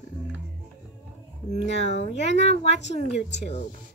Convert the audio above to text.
No, you're not watching YouTube.